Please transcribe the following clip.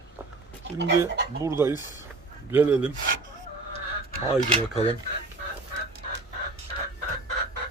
Şimdi buradayız. Gelelim. Haydi bakalım.